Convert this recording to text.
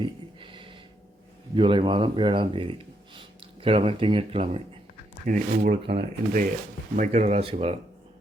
ஜூலை மாதம் 7ஆம் தேதி, கிழமை திங்கட்கிழமை. இனி உங்களுக்கான இன்றைய மைக்ரோ ராசி பலன்.